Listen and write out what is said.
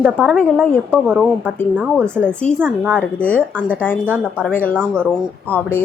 இந்த பறவைகள்லாம் எப்போ வரும் பார்த்திங்கன்னா, ஒரு சில சீசன்லாம் இருக்குது. அந்த டைம் தான் அந்த பறவைகள்லாம் வரும். அப்படியே.